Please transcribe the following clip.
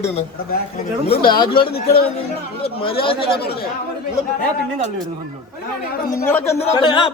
നിങ്ങൾ ബാക്കിലോട്ട് നിക്കണേ, മര്യാദ പറഞ്ഞേ. നിങ്ങളൊക്കെ എന്തിനാ?